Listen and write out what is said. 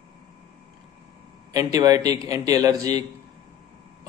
Antibiotic, anti allergic.